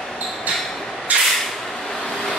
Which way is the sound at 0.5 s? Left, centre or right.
Right.